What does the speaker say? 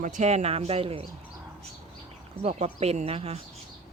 มาแช่น้ำได้เลย เขาบอกว่าเป็นนะคะ